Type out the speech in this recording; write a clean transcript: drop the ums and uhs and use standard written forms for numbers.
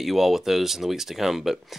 You all with those in the weeks to come. But